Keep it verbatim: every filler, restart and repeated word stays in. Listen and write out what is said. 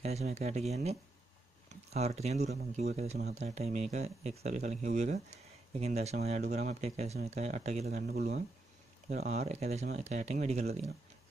එක දශම එක අට කියන්නේ R ට තියෙන දුර. මං කිව්ව එක දශම හත අටයි මේක x අපි කලින් හෙව්ව එක. එකෙන් දශම හය අඩු කරාම අපිට එක දශම එකයි අට කියලා ගන්න පුළුවන්. ඒතර R එක දශම එකයි අටෙන් වැඩි කරලා තියෙනවා.